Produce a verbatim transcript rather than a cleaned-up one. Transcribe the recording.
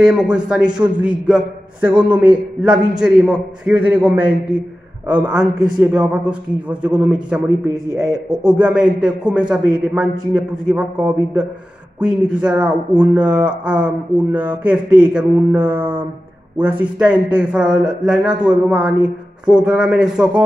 Questa Nations League, secondo me la vinceremo. Scrivete nei commenti, um, anche se abbiamo fatto schifo, secondo me ci siamo ripresi. E ovviamente, come sapete, Mancini è positivo al Covid, quindi ci sarà un, um, un caretaker, un, uh, un assistente che farà l'allenatore domani. Fortunatamente so.